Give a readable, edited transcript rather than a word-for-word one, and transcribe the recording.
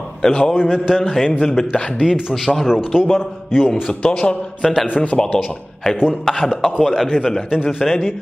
الهواوي ميت 10 هينزل بالتحديد في شهر أكتوبر يوم 16 سنة 2017، هيكون أحد أقوى الأجهزة اللي هتنزل السنة دي.